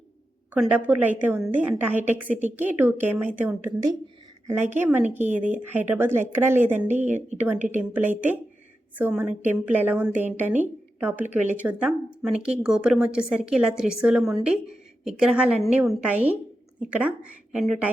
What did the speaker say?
కొండాపూర్లో అయితే ఉంది. అంటే హైటెక్ సిటీకి 2 km అయితే ఉంటుంది. అలాగే మనకి ఇది హైదరాబాద్లో ఎక్కడా లేదండి ఇటువంటి టెంపుల్ అయితే. సో మనకి టెంపుల్ ఎలా ఉంది ఏంటని లోపలికి వెళ్ళి చూద్దాం. మనకి గోపురం వచ్చేసరికి ఇలా త్రిశూలం ఉండి విగ్రహాలన్నీ ఉంటాయి ఇక్కడ. And time.